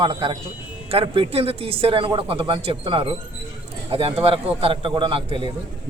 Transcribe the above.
వాళ్ళు కరెక్ట్. కానీ పెట్టింది తీసారని కూడా కొంతమంది చెప్తున్నారు. అది ఎంతవరకు కరెక్ట్ కూడా నాకు తెలియదు.